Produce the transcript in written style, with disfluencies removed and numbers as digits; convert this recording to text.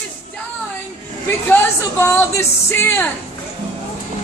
Is dying because of all the sin.